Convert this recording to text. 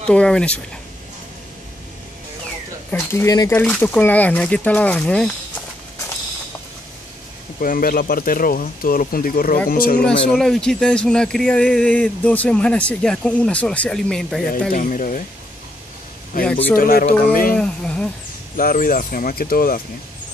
Toda Venezuela. Aquí viene Carlitos con la dafnia. Aquí está la dafnia, ¿eh? Pueden ver la parte roja, todos los punticos rojos como se aglomeran. Una sola bichita es una cría de 2 semanas, ya con una sola se alimenta. Ya está mira, ¿ves? Hay un poquito de larva también. Larva y dafnia, más que todo dafnia.